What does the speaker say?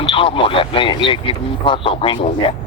ชอบหมดแหละในเลขที่พ่อส่งให้หนูเนี่ย